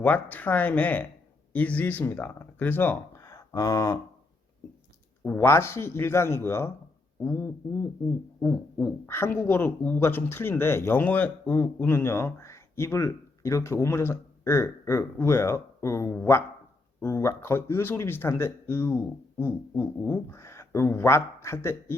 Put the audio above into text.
What time에 is it입니다. 그래서 what이 1강이고요. 우, 우, 우, 우, 우. 한국어로 우가 좀 틀린데 영어의 우, 우는요. 입을 이렇게 오므려서 으, 으, 우예요. 우, what, 우, what. 거의 으 소리 비슷한데 우, 우, 우, 우. What 할 때.